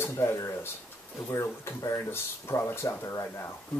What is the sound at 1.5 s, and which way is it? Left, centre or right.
Speech, left.